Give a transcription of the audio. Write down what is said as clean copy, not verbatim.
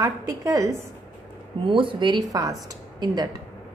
Particles moves very fast in that.